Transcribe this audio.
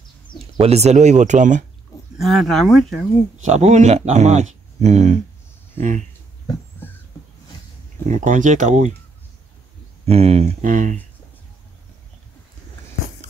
Walizaliwa hivyo tu ama? Sabuni na maji. Mkonjeka huyu.